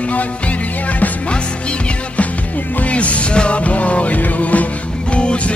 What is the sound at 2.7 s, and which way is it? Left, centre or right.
Music, left.